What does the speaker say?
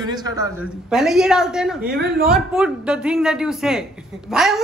यूनिस का डाल जल्दी। पहले ये डालते हैं ना। He will not put the thing that you say. भाई।